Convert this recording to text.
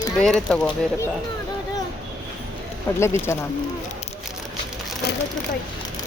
ಬೇರೆ ತಗೋ, ಬೇರೆ ಕಡಲೆ ಬೀಜನಾ? 60 ರೂಪಾಯಿ.